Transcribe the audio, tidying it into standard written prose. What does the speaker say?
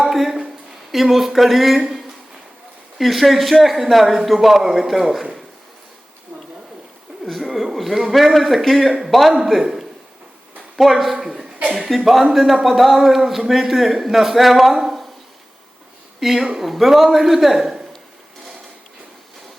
І москалі, і ще й чехи навіть додали трохи. Зробили такі банди польські. І ті банди нападали, розумієте, на села і вбивали людей.